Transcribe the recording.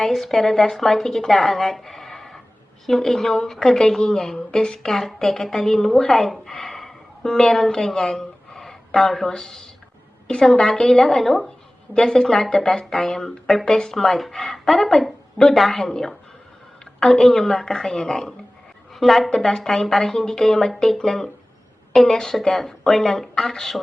Guys, pero this month, higit na angat yung inyong kagalingan, diskarte, katalinuhan. Meron ka niyan, Taurus. Isang bagay lang, ano? This is not the best time or best month para pagdudahan niyo ang inyong mga kakayanan. Not the best time para hindi kayo mag-take ng initiative or ng action.